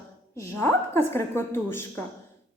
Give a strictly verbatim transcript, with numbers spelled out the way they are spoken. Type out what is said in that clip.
Жабка скрекотушка.